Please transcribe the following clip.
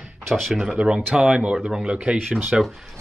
tossing them at the wrong time or at the wrong location. So